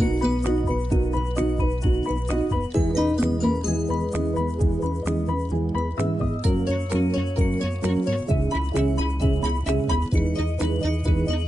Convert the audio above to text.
(no speech)